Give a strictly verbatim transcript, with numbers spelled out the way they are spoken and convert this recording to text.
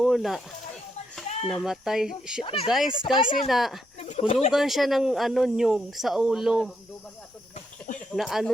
Na namatay siya. Guys, kasi na hulugan siya ng ano nyog sa ulo. Na ano.